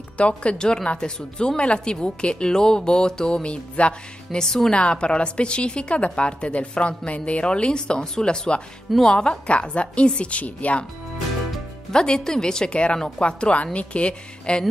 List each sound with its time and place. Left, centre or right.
0.2 s a woman's voice: left
3.4 s a woman's voice: left
4.4 s speech: centre
4.7 s a woman's voice: left
11.9 s a woman's voice: centre